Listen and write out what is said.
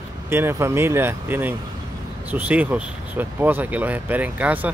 Tienen familia, tienen sus hijos, su esposa que los espera en casa.